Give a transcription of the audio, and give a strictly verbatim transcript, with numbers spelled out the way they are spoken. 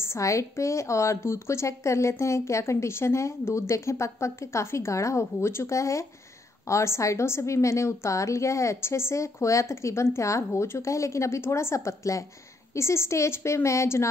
Side पे और दूध को चेक कर लेते हैं क्या कंडीशन है। दूध देखें पक पक के काफ़ी गाढ़ा हो चुका है और साइडों से भी मैंने उतार लिया है अच्छे से। खोया तकरीबन तैयार हो चुका है, लेकिन अभी थोड़ा सा पतला है। इसी स्टेज पे मैं जनाब।